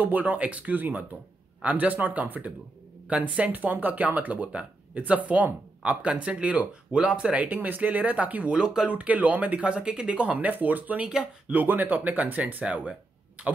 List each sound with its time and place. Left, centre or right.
0.0 s speech: right
7.4 s speech: right
8.5 s speech: centre
8.9 s speech: right
11.1 s speech: centre
11.5 s speech: right